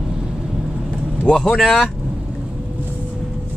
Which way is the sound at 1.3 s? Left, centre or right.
Centre.